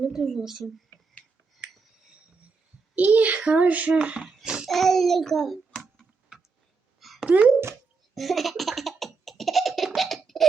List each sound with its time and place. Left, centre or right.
0.0 s speech: centre
2.9 s a child's voice: right
4.4 s babbling: centre
4.7 s a child's voice: centre
7.0 s a sound: centre
7.3 s speech: right
8.1 s laughter: centre